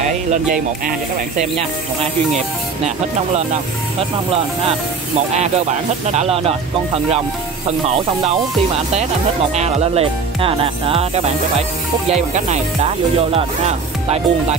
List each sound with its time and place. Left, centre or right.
0.0 s speech: right
6.1 s speech: right
7.9 s speech: right
9.6 s speech: right